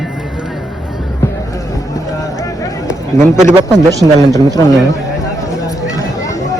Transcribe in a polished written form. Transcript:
गणपती बाप्पा दर्शन झाल्यानंतर मित्रांनो.